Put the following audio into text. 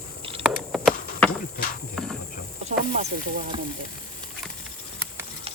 고기 더 되는 것 같죠? 고소한 맛을 좋아하는데.